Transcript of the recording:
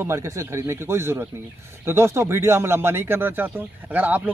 Market से खरीदने की कोई ज़रूरत नहीं है। तो दोस्तों वीडियो हम लंबा नहीं करना चाहता हूँ। अगर आप लोग